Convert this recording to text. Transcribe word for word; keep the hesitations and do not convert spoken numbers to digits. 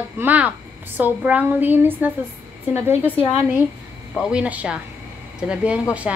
Mop. Sobrang linis na. Sinabihan ko si Honey, pauwi na siya. Sinabihan ko siya.